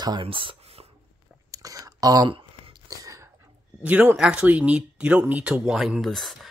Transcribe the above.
Times. You don't need to wind this.